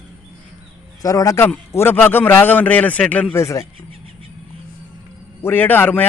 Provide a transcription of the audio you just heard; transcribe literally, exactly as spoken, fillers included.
Sir வணக்கம், Urapakkam Raghavan real எஸ்டேட்லேருந்து பேசுகிறேன். ஒரு இடம் அருமையாக.